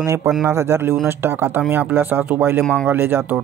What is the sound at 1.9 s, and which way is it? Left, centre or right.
Speech, right.